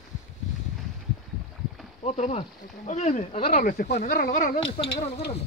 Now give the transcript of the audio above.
Otro más. Ahí viene, agárralo este Juan, agárralo, agárralo, Juan, agárralo, agárralo.